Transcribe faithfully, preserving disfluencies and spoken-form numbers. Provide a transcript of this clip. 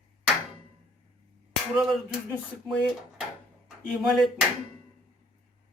Buraları düzgün sıkmayı ihmal etmeyin.